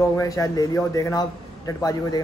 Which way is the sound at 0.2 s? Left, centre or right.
Centre.